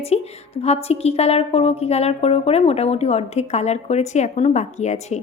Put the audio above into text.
তো ভাবছি কী কালার করবো কী কালার করবো করে মোটামুটি অর্ধেক কালার করেছি, এখনও বাকি আছে।